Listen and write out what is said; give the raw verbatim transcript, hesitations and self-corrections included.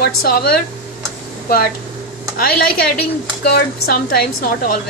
Sour, but I like adding curd sometimes, not always.